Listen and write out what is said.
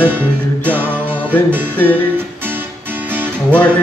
Left a good job in the city, working.